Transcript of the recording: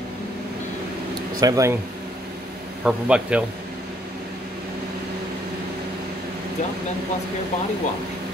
Same thing, purple bucktail. Dove Men Plus Care Body Wash.